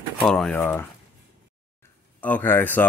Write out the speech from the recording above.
Hold on, y'all. Okay, so